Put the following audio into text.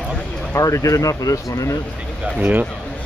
Hard to get enough of this one, isn't it? Yeah.